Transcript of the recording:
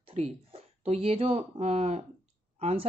3। तो ये जो आंसर।